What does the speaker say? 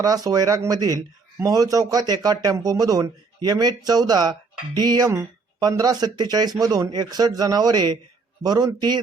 वैरागमधील मोहोळ चौकात एका टेम्पोमधून MH 14 DM 1547 मधून 61 जनावरे भरून ती.